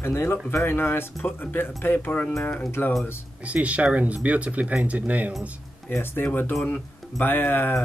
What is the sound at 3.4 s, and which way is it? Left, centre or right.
Speech, right.